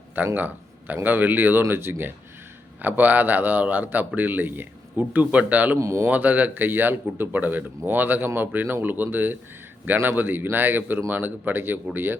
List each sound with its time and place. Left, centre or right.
0.3 s a man's voice: right
5.8 s speech: right
6.1 s speech: right